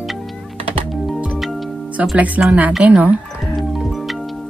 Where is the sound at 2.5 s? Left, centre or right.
Right.